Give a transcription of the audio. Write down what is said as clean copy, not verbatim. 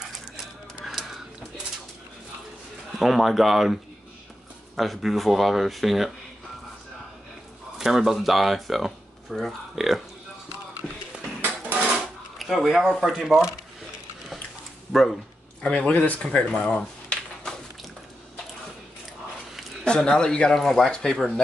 Oh my god. That's beautiful if I've ever seen it. Camera's about to die, so. For real? Yeah. So we have our protein bar. Bro. Look at this compared to my arm. So now that you got it on the wax paper,